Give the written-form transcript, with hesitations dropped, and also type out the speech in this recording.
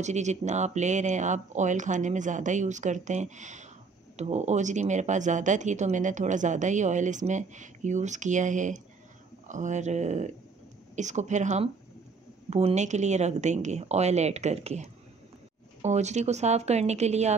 ओजरी जितना आप ले रहे हैं, आप ऑयल खाने में ज़्यादा यूज़ करते हैं, तो ओजरी मेरे पास ज़्यादा थी तो मैंने थोड़ा ज़्यादा ही ऑयल इसमें यूज़ किया है। और इसको फिर हम भूनने के लिए रख देंगे ऑयल ऐड करके। ओजरी को साफ़ करने के लिए आप।